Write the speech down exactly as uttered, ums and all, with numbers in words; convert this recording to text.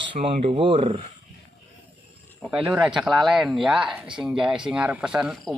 Mengdhuwur. Oke lur, aja kelalen ya sing sing arep pesen.